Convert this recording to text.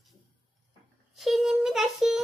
신입니다, 신.